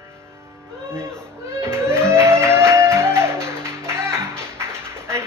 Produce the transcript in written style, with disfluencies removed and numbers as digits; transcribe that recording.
Thanks.